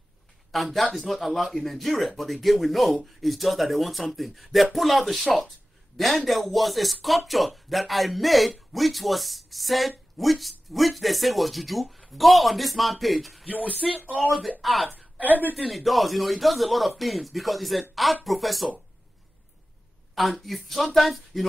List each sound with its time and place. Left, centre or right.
0.5 s speech: centre
13.5 s speech: left
14.6 s speech: centre
20.2 s speech: centre